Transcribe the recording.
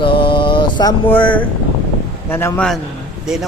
So, somewhere na naman. Di na.